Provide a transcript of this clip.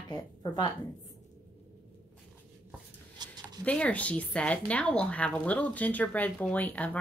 For buttons. There, she said, now we'll have a little gingerbread boy of